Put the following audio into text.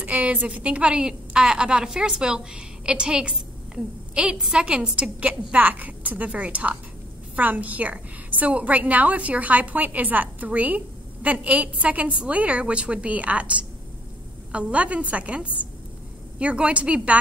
Is if you think about a Ferris wheel, it takes 8 seconds to get back to the very top from here. So right now, if your high point is at 3, then 8 seconds later, which would be at 11 seconds, you're going to be back.